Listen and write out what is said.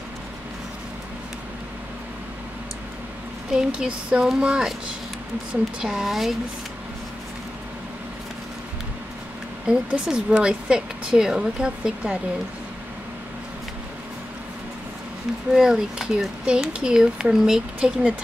Thank you so much. And some tags. And this is really thick too. Look how thick that is. Really cute. Thank you for taking the